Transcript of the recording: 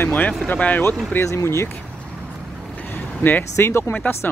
Alemanha, fui trabalhar em outra empresa em Munique, né, sem documentação.